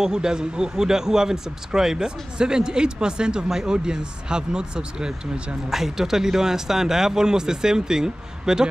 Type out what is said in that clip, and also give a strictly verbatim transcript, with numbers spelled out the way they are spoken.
Who doesn't, who, who, do- who haven't subscribed. seventy-eight percent of my audience have not subscribed to my channel. I totally don't understand. I have almost the same thing, but.